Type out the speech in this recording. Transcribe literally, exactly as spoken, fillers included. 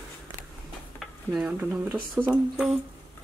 Naja, und dann haben wir das zusammen so.